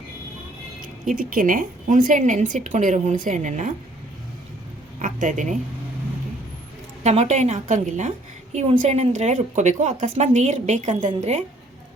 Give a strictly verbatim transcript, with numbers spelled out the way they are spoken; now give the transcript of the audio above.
ಇದಕ್ಕೇ ಹುಣಸೆಹಣ್ಣು ನೆನೆಸಿಟ್ಕೊಂಡಿರೋ ಹುಣಸೆಹಣ್ಣನ್ನು ಹಾಕ್ತಾಯಿದ್ದೀನಿ. ಟೊಮೊಟೊ ಏನು ಹಾಕೋಂಗಿಲ್ಲ. ಈ ಹುಣಸೆಹಣ್ಣಂದ್ರಲ್ಲೇ ರುಬ್ಕೋಬೇಕು. ಅಕಸ್ಮಾತ್ ನೀರು ಬೇಕಂತಂದರೆ.